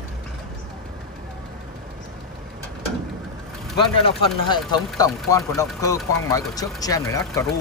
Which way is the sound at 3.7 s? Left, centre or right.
Centre.